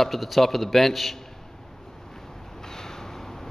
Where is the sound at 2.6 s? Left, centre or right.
Centre.